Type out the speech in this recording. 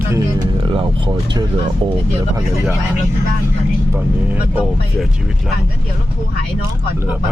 ที่เราคอยช่วยเหลือโอมและภรรยา ตอนนี้โอมเสียชีวิตแล้ว งั้นเดี๋ยวเราโทรหาไอ้น้องก่อน เหลือ